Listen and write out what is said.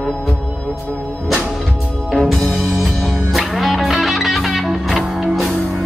(no speech)